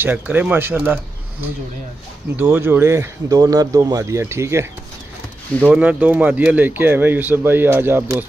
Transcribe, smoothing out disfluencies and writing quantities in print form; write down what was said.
Check करें माशाल्लाह। दो जोड़े हैं। दो जोड़े, दो नर दो मादियाँ, ठीक है। दो नर दो मादियाँ लेके आए हुए यूसुफ भाई आज आप दोस्तों।